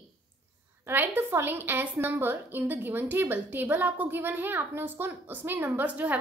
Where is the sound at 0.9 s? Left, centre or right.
Right.